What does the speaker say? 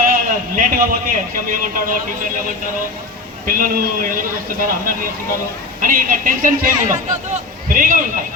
లేట్గా పోతే హెచ్ఎం ఏమంటాడో, టీచర్లు ఏమంటారో, పిల్లలు ఎదురు చూస్తుంటారు, అందరినీ చేస్తుంటారు అని ఇక టెన్షన్ చేయముండవు, ఫ్రీగా ఉంటాయి.